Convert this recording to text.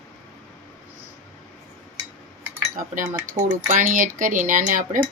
તો આપણે આમાં થોડું પાણી એડ કરીને આને આપણે